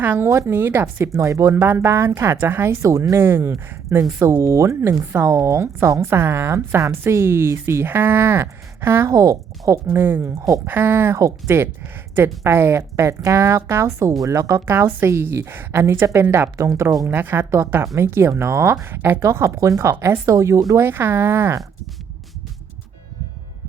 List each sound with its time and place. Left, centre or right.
0.0 s a woman's voice: right
0.3 s a woman's voice: right
1.1 s speech: right
1.5 s a woman's voice: right
2.8 s speech: right
3.2 s speech: right
9.0 s speech: right
9.9 s a woman's voice: right
10.2 s speech: right
10.7 s a woman's voice: right
13.8 s speech: right
17.1 s a woman's voice: right
19.2 s speech: right
20.7 s a woman's voice: right